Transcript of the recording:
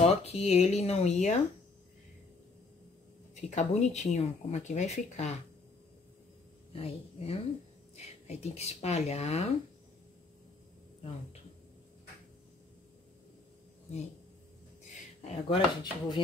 Só que ele não ia ficar bonitinho, como aqui vai ficar. Aí, né? Aí tem que espalhar. Pronto. Aí agora, gente, eu vou vir.